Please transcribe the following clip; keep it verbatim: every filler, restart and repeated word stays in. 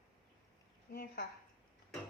นี่ค่ะ